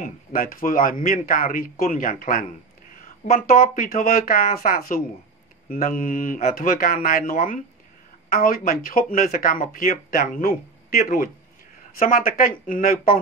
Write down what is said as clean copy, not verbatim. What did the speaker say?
ដែលធ្វើឲ្យមានការរិះគន់យ៉ាងខ្លាំង។ បន្ទាប់ពីធ្វើការសាកសួរនិងធ្វើការណែនាំឲ្យបញ្ឈប់នៅសកម្មភាពទាំងនោះទៀតរួច សមត្ថកិច្ចនៅប៉ុស្តិ៍។